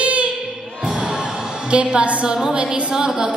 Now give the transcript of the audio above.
¿Qué pasó? Hemos venido sordos.